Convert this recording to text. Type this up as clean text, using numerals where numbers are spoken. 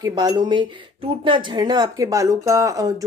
बालों में टूटना झड़ना, आपके बालों का जो